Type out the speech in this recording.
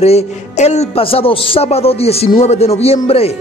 El pasado sábado 19 de noviembre.